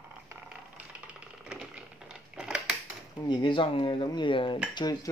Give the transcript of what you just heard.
Nhìn cái gioăng giống như chưa.